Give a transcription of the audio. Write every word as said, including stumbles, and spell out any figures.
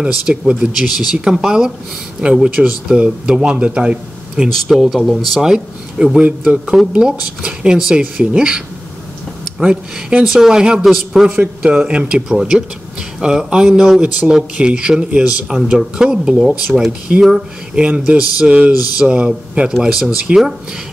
Stick with the G C C compiler, uh, which is the, the one that I installed alongside with the CodeBlocks, and say finish. Right? And so I have this perfect uh, empty project. Uh, I know its location is under CodeBlocks right here, and this is uh, pet license here.